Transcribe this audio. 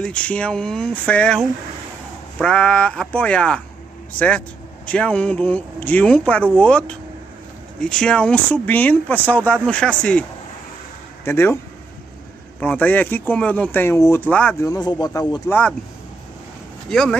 Ele tinha um ferro para apoiar, certo? Tinha um de um para o outro e tinha um subindo para soldado no chassi, entendeu? Pronto, aí aqui como eu não tenho o outro lado, eu não vou botar o outro lado. E eu nem